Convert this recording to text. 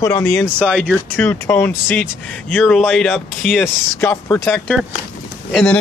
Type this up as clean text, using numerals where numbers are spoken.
Put on the inside your two-tone seats, your light up Kia scuff protector, and then